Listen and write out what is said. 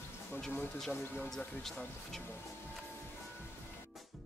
onde muitos já me viam desacreditado do futebol.